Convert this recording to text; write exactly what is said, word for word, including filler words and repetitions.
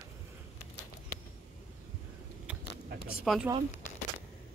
SpongeBob?